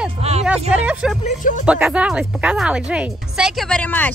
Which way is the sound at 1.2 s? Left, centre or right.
Left.